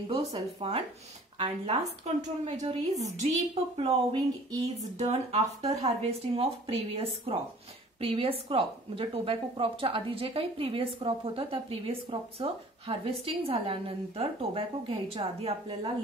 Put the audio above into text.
Endosulfan. And last control measure is deep ploughing is done after harvesting of previous crop. Previous crop म्हणजे tobacco क्रॉपच्या आधी जे काही previous crop होतं, त्या previous क्रॉपचं harvesting झाल्यानंतर tobacco घ्यायच्या आधी आपल्याला.